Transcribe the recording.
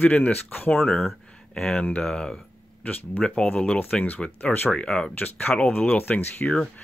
Leave it in this corner and just rip all the little things with, or sorry, just cut all the little things here.